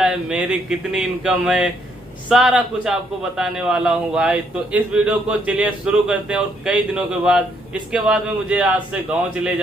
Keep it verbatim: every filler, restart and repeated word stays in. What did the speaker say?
है, मेरी कितनी इनकम है, सारा कुछ आपको बताने वाला हूं भाई। तो इस वीडियो को चलिए शुरू करते हैं। और कई दिनों के बाद इसके बाद में मुझे आज से गांव चले।